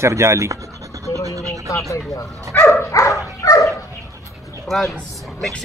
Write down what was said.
Sir Jolly. Pero yung tatay niya, France, Mexico.